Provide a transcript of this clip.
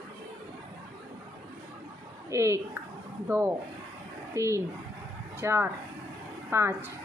1, 2, 3, 4, 5।